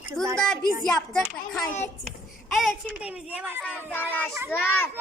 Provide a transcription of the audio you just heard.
Bunu da biz yaptık ve kaybettik. Evet, şimdi temizliğe başlayalım. Arkadaşlar.